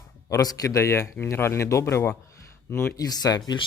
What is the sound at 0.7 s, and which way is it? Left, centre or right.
Speech, left.